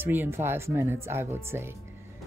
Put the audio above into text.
3 and 5 minutes, I would say.